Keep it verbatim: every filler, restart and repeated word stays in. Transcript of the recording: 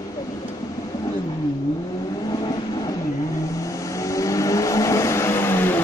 (no speech)